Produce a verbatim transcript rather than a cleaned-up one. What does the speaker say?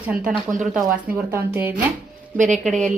ಚಂತನ ಕುಂದಿರ್ತಾವ, ವಾಸನೆ ಬರ್ತಾವ ಅಂತ ಹೇಳಿದ್ನೆ. ಬೇರೆ ಕಡೆ ಎಲ್ಲಿ.